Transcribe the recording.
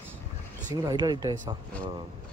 Single hydraulic டயர்ஸா? Ah.